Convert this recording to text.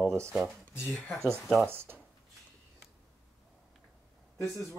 All this stuff. Yeah. Just dust. This is where.